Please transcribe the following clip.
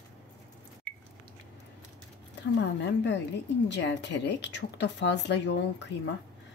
Tamamen böyle incelterek, çok da fazla yoğun kıyma.